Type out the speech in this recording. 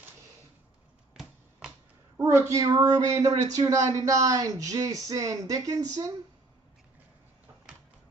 Rookie Ruby, number to 299, Jason Dickinson.